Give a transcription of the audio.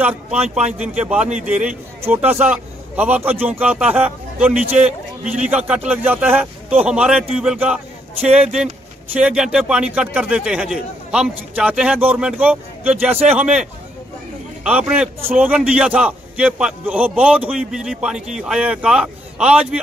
4-5-5 दिन के बाद नहीं दे रही। छोटा सा हवा का झोंका आता है तो नीचे बिजली का कट लग जाता है, तो हमारे ट्यूबवेल का 6 दिन 6 घंटे पानी कट कर देते हैं जी। हम चाहते हैं गवर्नमेंट को कि जैसे हमें आपने स्लोगन दिया था कि बहुत हुई बिजली पानी की हाहाकार, आज भी।